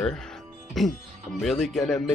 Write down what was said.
I'm really gonna miss.